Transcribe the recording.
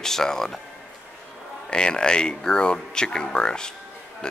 Salad and a grilled chicken breast.